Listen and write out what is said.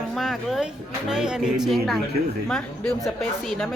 มากเลยอยู่ในอันนี้เสียงดัง มาดื่มสเปซซี่นะ